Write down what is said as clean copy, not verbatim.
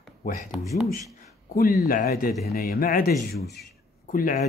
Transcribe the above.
واحد وجوج، كل عدد هنايا ما عدا الجوج، كل عدد.